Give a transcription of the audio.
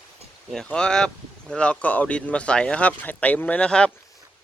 เนี่ยครับแล้วเราก็เอาดินมาใส่นะครับ ให้เต็มเลยนะครับ